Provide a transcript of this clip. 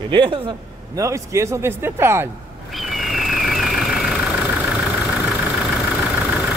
Beleza? Não esqueçam desse detalhe.